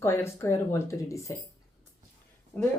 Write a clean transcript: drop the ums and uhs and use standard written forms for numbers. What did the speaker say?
Square square പോലത്തെ ഒരു design. ഇത്.